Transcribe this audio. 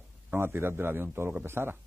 A tirar del avión todo lo que pesara.